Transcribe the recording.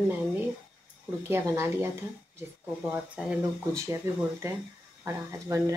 मैंने कुड़किया बना लिया था, जिसको बहुत सारे लोग गुजिया भी बोलते हैं, और आज बन रहा।